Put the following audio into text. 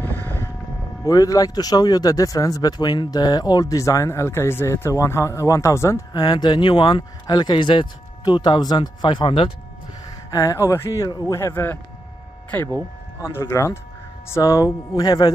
We would like to show you the difference between the old design LKZ 1000 and the new one LKZ 2500. Over here we have a cable underground, so we have a